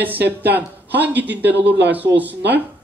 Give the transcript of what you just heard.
Mezhepten, hangi dinden olurlarsa olsunlar.